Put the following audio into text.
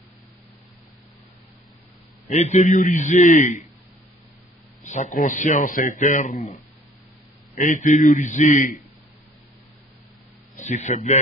Intérioriser sa conscience interne, intérioriser ses faiblesses.